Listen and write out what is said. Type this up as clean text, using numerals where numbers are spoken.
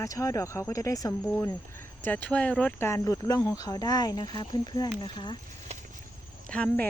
ช่อดอกเขาก็จะได้สมบูรณ์ จะช่วยลดการหลุดร่วงของเขาได้นะคะ เพื่อนๆนะคะ ทำแบบ